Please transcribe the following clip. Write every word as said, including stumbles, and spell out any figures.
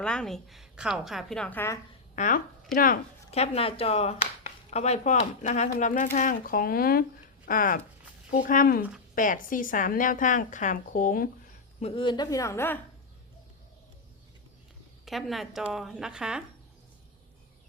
ล่างนี่เข่าค่ะพี่น้องคะเอาพี่น้องแคปหน้าจอเอาไว้พร้อมนะคะสำหรับแนวทางของ อ่าผู้ค้ำแปดสี่สามแนวทางขามโค้ง มืออื่นเด้อพี่น้องเด้อ แคปหน้าจอนะคะ